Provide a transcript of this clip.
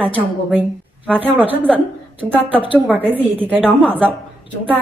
Là chồng của mình. Và theo luật hấp dẫn, chúng ta tập trung vào cái gì thì cái đó mở rộng. Chúng ta.